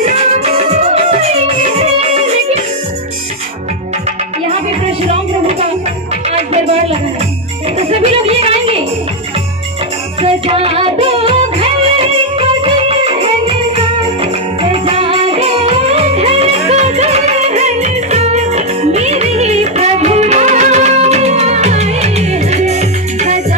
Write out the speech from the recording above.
राम आए हैं। लेकिन यहाँ पे परशुराम प्रभु का आज दरबार लगा है, तो सभी लोग ये गाएंगे, सजा दो घर को दुल्हन सा, सजा दो घर को दुल्हन सा, मेरे प्रभु राम आए हैं। सजा।